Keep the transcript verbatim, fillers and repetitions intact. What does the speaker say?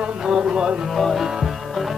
Vay vay.